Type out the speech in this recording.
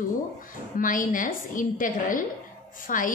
Minus integral 5.